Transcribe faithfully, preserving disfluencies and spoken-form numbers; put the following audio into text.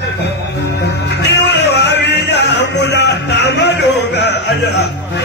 Iwe wa Abidjan Abuja, Amadu ka aja.